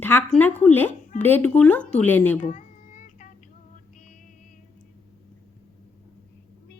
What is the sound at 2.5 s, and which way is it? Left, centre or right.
Child singing, left.